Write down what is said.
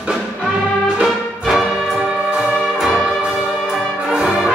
(no speech)